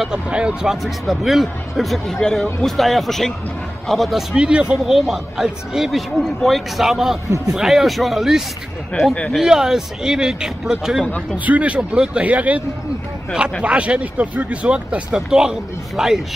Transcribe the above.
Am 23. April. Ich habe gesagt, ich werde Ostereier verschenken. Aber das Video vom Roman als ewig unbeugsamer, freier Journalist und mir als ewig zynisch und blöd daherredenden, hat wahrscheinlich dafür gesorgt, dass der Dorn im Fleisch.